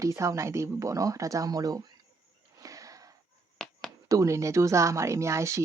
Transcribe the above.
တည်ဆောက်နိုင်သေးဘူးပေါ့နော်ဒါကြောင့်မို့လို့သူ့အနေနဲ့စူးစမ်းရမှာတွေအများကြီးရှိ။